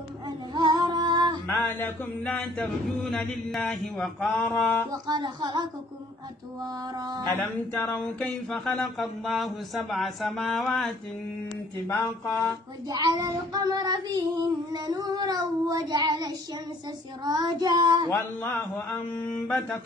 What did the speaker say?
أنهارا. ما لكم لا ترجون لله وقارا. وقد خلقكم أطوارا. ألم تروا كيف خلق الله 7 سماوات طباقا. وجعل القمر فيهن نورا وجعل الشمس سراجا. والله أنبتكم.